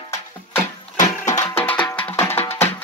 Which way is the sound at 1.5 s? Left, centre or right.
Left.